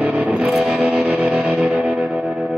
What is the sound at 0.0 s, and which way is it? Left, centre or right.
Music, right.